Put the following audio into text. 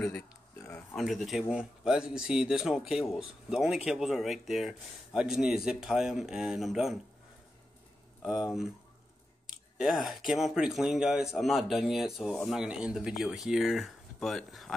Under the table. But as you can see, there's no cables. The only cables are right there. I just need to zip tie them and I'm done. Yeah, it came out pretty clean, guys. I'm not done yet, so I'm not gonna end the video here, but I